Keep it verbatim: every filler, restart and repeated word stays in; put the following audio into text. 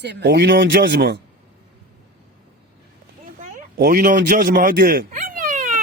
Oyun oynayacağız mı? Oyun oynayacağız mı hadi?